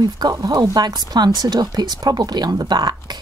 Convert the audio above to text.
We've got the whole bags planted up. It's probably on the back.